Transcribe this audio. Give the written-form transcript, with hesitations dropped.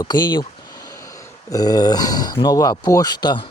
Київ. Нова пошта.